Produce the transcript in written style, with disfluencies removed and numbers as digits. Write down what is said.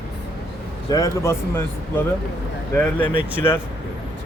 Değerli basın mensupları, değerli emekçiler,